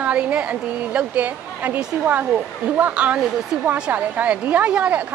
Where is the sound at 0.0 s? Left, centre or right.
Centre.